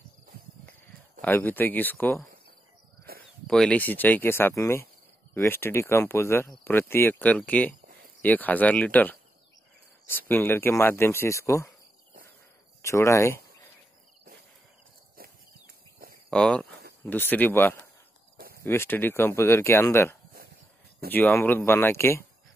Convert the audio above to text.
अभी तक इसको पहले सिंचाई के साथ में वेस्ट डिकम्पोजर प्रति एकड़ के 1000 लीटर स्प्रिंकलर के माध्यम से इसको छोड़ा है और दूसरी बार वेस्ट डिकम्पोजर के अंदर जीवामृत बना के।